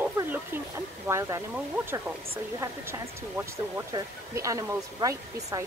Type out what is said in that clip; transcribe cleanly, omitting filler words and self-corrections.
Overlooking a wild animal waterhole. So you have the chance to watch the water, the animals right beside.